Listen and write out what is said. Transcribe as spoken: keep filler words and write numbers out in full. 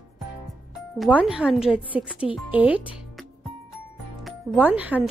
one hundred sixty-eight, one hundred.